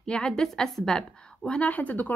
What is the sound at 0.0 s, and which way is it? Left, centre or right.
A woman's voice, centre.